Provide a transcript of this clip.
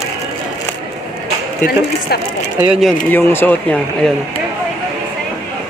Dito. Anong stock po? Ayun yun, yung suot niya. Ayun.